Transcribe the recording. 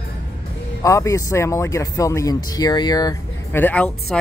Obviously, I'm only going to film the interior or the outside.